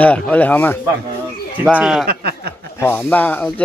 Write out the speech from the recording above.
Ua li hov mas. Npaj phom npaj.